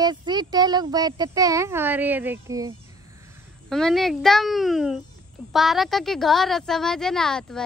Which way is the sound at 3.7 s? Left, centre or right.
Centre.